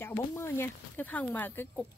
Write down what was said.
Chậu 40 nha. Cái thân mà cái cục.